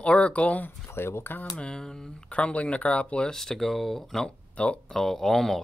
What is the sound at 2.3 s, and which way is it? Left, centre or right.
Speech, left.